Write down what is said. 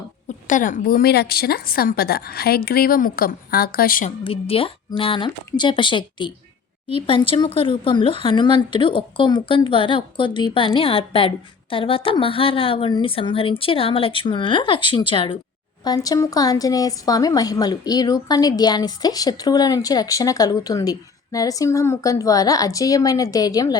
ఉత్తరం భూమి రక్షణ, సంపద. హయగ్రీవ ముఖం ఆకాశం, విద్య, జ్ఞానం, జపశక్తి. ఈ పంచముఖ రూపంలో హనుమంతుడు ఒక్కో ముఖం ద్వారా ఒక్కో ద్వీపాన్ని ఆర్పాడు. తర్వాత మహారావణుని సంహరించి రామలక్ష్మణులను రక్షించాడు. పంచముఖ ఆంజనేయ స్వామి మహిమలు. ఈ రూపాన్ని ధ్యానిస్తే శత్రువుల నుంచి రక్షణ కలుగుతుంది. నరసింహ ముఖం ద్వారా అజేయమైన ధైర్యం.